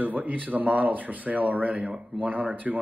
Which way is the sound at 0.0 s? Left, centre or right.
Right.